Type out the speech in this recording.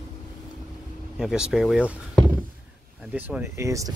You have your spare wheel, and this one is the